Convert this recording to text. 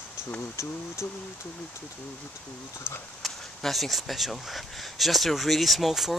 Nothing special. Just a really small forest.